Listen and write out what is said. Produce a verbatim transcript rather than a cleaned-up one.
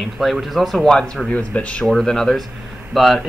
Gameplay, which is also why this review is a bit shorter than others. But